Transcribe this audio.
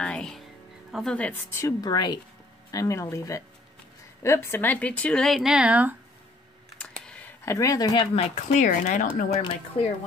Although that's too bright, I'm going to leave it. Oops, it might be too late now. I'd rather have my clear, and I don't know where my clear